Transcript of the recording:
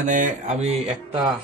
এখানে আমি একটা।